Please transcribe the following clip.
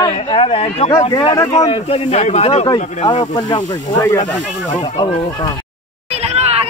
गई।